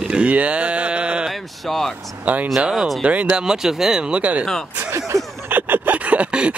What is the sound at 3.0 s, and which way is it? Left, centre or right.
Speech, right.